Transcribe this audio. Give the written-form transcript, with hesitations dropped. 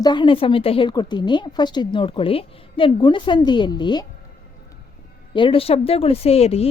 ಉದಾಹರಣೆ ಸಮೇತ ಹೇಳ್ಕೊಡ್ತೀನಿ. ಫಸ್ಟ್ ಇದು ನೋಡ್ಕೊಳ್ಳಿ. Then ಗುಣಸಂಧಿಯಲ್ಲಿ ಎರಡು ಶಬ್ದಗಳು ಸೇರಿ.